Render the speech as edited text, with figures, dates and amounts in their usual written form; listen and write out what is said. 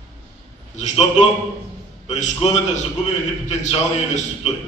Защото рискуваме да загубим едни потенциални инвеститори.